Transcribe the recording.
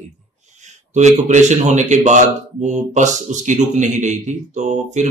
तो एक ऑपरेशन होने के बाद वो पस उसकी रुक नहीं रही थी, तो फिर।